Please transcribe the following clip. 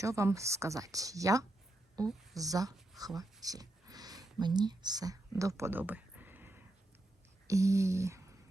Що вам сказати? Я у захваті. Мені все до вподоби. І